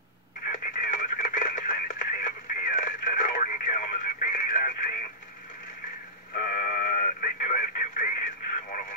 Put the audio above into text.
52 is going to be on the scene of a PI. It's at Howard and Kalamazoo. PD's on scene. They do have two patients. One of them